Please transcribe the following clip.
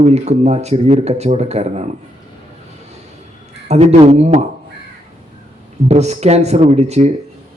വിൽക്കുന്ന ചെറിയൊരു കച്ചവടക്കാരനാണ്. അതിന്റെ ഉമ്മ ബ്രസ്റ്റ് ക്യാൻസർ പിടിച്ച്.